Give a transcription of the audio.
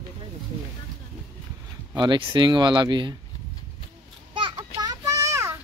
और एक सींग वाला भी है।